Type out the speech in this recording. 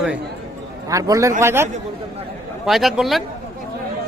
আর বললেন কয় দাঁত? কয় দাঁত বললেন?